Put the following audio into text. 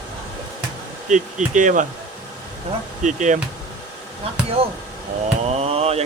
กี่เกมอ่ะ ฮะ กี่เกม นัดเดียว อ๋อยัง